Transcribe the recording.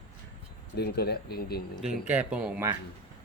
ดึงตัวเนี้ยดึงดึงดึง ดึงแก้ปมออกมา